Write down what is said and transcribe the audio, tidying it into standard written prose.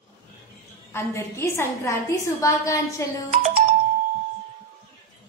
అందరికీ సంక్రాంతి శుభాకాంక్షలు.